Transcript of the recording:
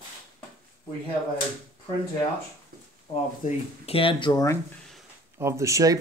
We have a printout of the CAD drawing of the shape.